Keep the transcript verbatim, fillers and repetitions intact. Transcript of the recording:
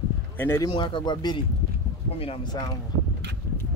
Eno eri mwaka gwa bbiri kumi na musanvu.